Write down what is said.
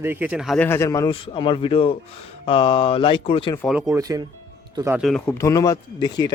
দেখিয়েছেন, হাজার হাজার মানুষ আমার ভিডিও লাইক করেছেন, ফলো করেছেন, তো তার জন্য খুব ধন্যবাদ। দেখি এটা।